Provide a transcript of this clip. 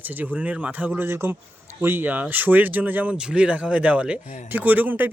যে হরিণের মাথাগুলো যেরকম ওই শোয়ের জন্য যেমন ঝুলিয়ে রাখা হয় দেওয়ালে, ঠিক ওই রকম টাইপের।